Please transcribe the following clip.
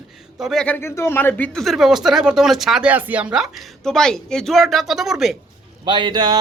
তবে এখানে কিন্তু মানে বিদ্যুতের ব্যবস্থা নাই, বর্তমানে ছাদে আছি আমরা। তো ভাই, এই জোড়াটা কত পড়বে? ভাই, এটা